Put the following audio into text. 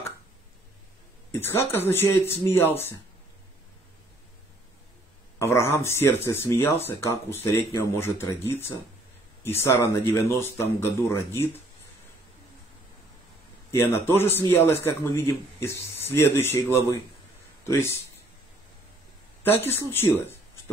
Ицхак означает «смеялся». Авраам в сердце смеялся, как у столетнего может родиться. И Сара на 90-м году родит. И она тоже смеялась, как мы видим из следующей главы. То есть, так и случилось, что